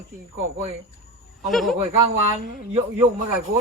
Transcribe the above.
ก็ค่อยเอามาค่อยข้างวานยกมากับคน